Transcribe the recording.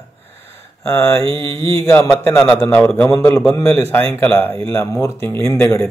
ಈಗ ಮತ್ತೆ ನಾನು ಅದನ್ನು ಅವ್ರ ಗಮನದಲ್ಲಿ ಬಂದ ಮೇಲೆ ಸಾಯಂಕಾಲ ಇಲ್ಲ 3 ತಿಂಗಳು ಹಿಂದೆಗಡೆ.